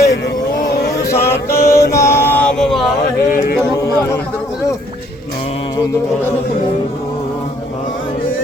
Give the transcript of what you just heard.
Waheguru Satnam Waheguru.